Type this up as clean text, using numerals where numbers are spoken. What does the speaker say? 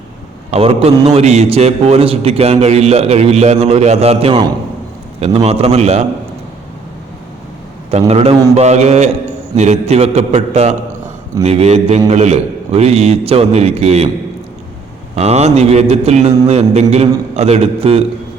അവർക്കൊന്നും ഒരു ഈച്ചയെപ്പോലും സൃഷ്ടിക്കാൻ കഴിവില്ല എന്നുള്ളൊരു യാഥാർത്ഥ്യമാണ്. എന്ന് മാത്രമല്ല, തങ്ങളുടെ മുമ്പാകെ നിരത്തിവെക്കപ്പെട്ട നിവേദ്യങ്ങളിൽ ഒരു ഈച്ച വന്നിരിക്കുകയും ആ നിവേദ്യത്തിൽ നിന്ന് എന്തെങ്കിലും അതെടുത്ത്